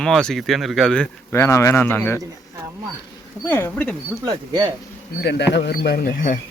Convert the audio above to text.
அமாவாசைக்கு தேன் இருக்காது, வேணாம் வேணான்னாங்க. அம்மா எப்படி தம்பி ஃபுல் ஃபுல்லாக வச்சிருக்கே? இன்னும் ரெண்டு அடை வரும் பாருங்க.